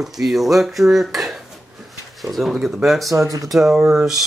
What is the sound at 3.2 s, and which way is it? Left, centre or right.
Speech, right.